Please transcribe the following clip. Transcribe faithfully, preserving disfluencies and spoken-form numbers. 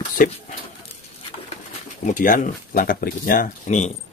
Sip. Kemudian langkah berikutnya ini.